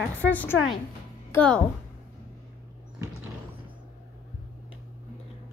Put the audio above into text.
First try. Go.